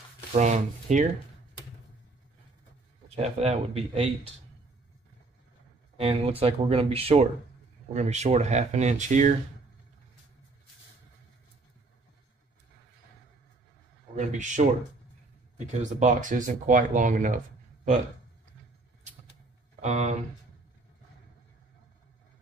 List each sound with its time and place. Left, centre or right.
0.3 s speech: right
3.2 s speech: right
5.9 s speech: right
14.1 s speech: right
19.8 s speech: right